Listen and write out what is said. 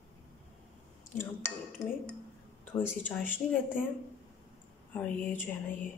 यहाँ प्लेट में थोड़ी सी चाशनी लेते हैं और ये जो है ना ये।